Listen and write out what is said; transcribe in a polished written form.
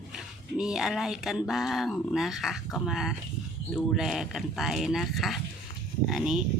มีอะไรกันบ้างนะคะ ก็มา ดูแลกันไปนะคะ อันนี้